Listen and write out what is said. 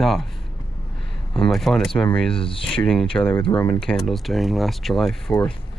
Off. One of my fondest memories is shooting each other with Roman candles during last July 4th.